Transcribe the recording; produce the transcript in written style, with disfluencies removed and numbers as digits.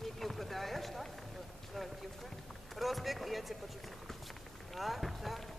Piłkę dajesz, tak? Dawaj piłkę. Rozbieg i ja cię podrzucę. Tak.